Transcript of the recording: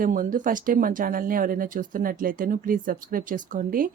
ముందు first time మన ఛానల్ని ఎవరైనా చూస్తున్నట్లయితే ప్లీజ్ సబ్స్క్రైబ్ చేసుకోండి.